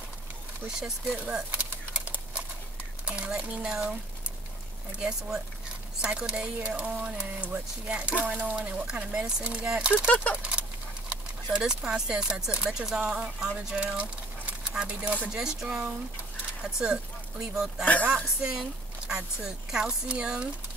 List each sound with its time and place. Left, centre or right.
0.7 s speech: centre
1.2 s a sound: centre
3.1 s speech: centre
4.9 s speech: centre
7.3 s speech: centre
9.9 s speech: left
11.5 s speech: centre